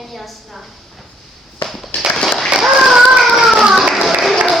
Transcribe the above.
Wiosna.